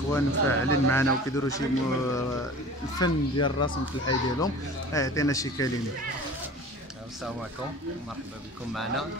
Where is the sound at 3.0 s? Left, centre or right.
Centre.